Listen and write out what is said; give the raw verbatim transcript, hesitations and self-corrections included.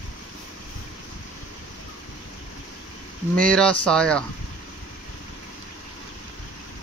मेरा साया।